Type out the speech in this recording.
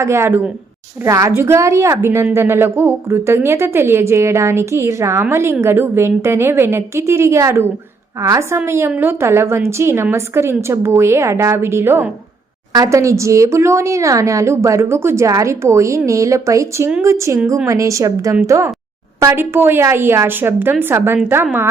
సాగాడు. రాజుగారి అభినందనలకు కృతజ్ఞత తెలియజేయడానికి రామలింగడు వెంటనే వెనక్కి తిరిగాడు. ఆ సమయంలో తల వంచి నమస్కరించబోయే హడావిడిలో అతని జేబులోని నాణాలు బరువుకు జారిపోయి నేలపై చింగు చింగుమనే శబ్దంతో పడిపోయాయి. ఆ శబ్దం సభంతా.